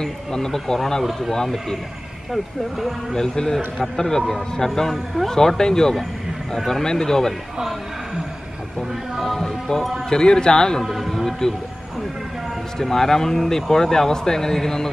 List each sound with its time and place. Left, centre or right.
0.0 s speech: centre
2.3 s speech: centre
3.2 s speech: centre
4.9 s speech: centre
5.3 s speech: centre
9.2 s speech: centre
10.8 s speech: centre
12.8 s speech: centre